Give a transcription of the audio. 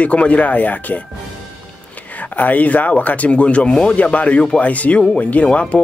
Kwa majeraha yake. Aidha, wakati mgonjwa mmoja bado yupo ICU, wengine wapo.